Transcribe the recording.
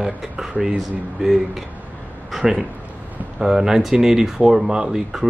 Crazy big print. 1984 Motley Crue.